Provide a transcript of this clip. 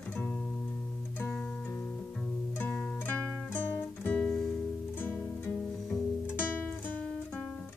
(no speech)